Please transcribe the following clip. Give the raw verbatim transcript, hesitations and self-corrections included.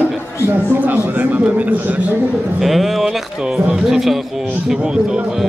איך העבודה עם המאמן החדש? הולך טוב, אני חושב שאנחנו חיבור טוב.